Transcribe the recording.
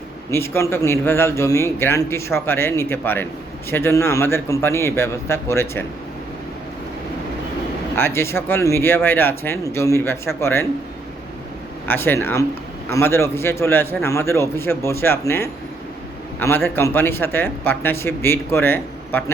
নিষ্কণ্টক নির্ভেজাল জমি গ্যারান্টি সহকারে নিতে পারেন। সেজন্য আমাদের কোম্পানি এই ব্যবস্থা করেছেন। আর যে সকল মিডিয়া ভাইরা আছেন, জমির ব্যবসা করেন, আসেন, আমাদের অফিসে চলে আসেন। আমাদের অফিসে বসে আপনি আমাদের কোম্পানির সাথে পার্টনারশিপ did করে।